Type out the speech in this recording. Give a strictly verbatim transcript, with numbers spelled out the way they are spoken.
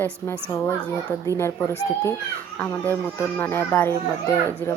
এসমেস হয়, যেহেতু দিনের পরিস্থিতি আমাদের মতন মানে বাড়ির মধ্যে যেরকম।